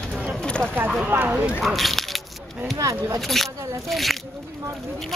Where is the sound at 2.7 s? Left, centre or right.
Right.